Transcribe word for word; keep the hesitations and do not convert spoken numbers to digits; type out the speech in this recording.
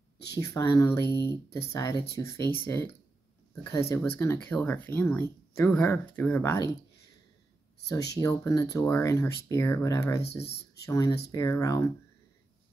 She finally decided to face it because it was gonna kill her family through her, through her body. So she opened the door in her spirit, whatever, this is showing the spirit realm.